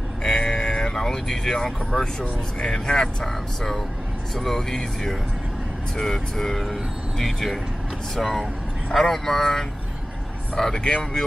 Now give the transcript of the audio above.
And I only DJ on commercials and halftime, so it's a little easier to DJ. So I don't mind. The game will be